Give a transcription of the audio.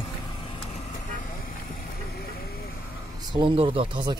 Салондору да таза.